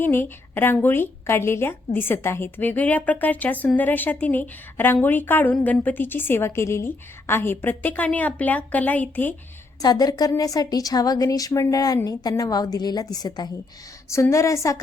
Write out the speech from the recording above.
तिने रांगोळी काढलेल्या दिसत आहेत. वेगवेगळ्या प्रकारच्या सुंदर अशा तिने रांगोळी काढून गणपतीची सेवा केलेली आहे. प्रत्येकाने आपल्या कला इथे सादर करण्यासाठी छावा गणेश मंडळाने त्यांना वाव दिलेला दिसत आहे. सुंदर असा.